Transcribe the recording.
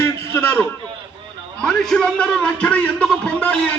జీవిస్తున్నారు. మనుషులందరూ రక్షణ ఎందుకు పొందాలి?